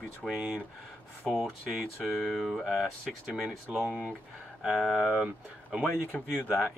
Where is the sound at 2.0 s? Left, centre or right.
Centre.